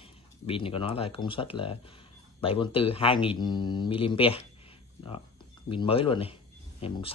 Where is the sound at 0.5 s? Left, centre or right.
Centre.